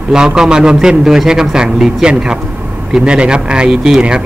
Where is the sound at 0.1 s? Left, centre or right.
Centre.